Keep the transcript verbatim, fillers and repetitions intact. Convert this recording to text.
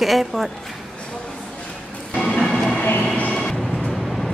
Ke airport.